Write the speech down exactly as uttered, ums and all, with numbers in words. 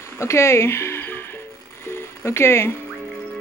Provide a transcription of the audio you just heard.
Okay. Okay.